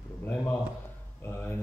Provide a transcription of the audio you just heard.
Problema.